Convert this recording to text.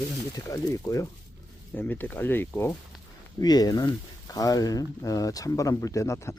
밑에 깔려 있고요. 예, 밑에 깔려 있고 위에는 가을 찬바람 불 때.